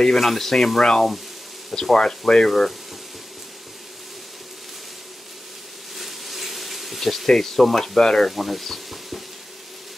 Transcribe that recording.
Even on the same realm as far as flavor. It just tastes so much better when it's